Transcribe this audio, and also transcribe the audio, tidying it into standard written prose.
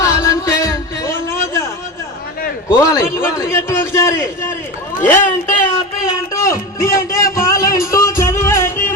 అంటే కోవాలి. గట్టి ఒకసారి. ఏ అంటే ఆపిల్ అంటూ, బి అంటే బాల్ అంటూ, చదివేటి.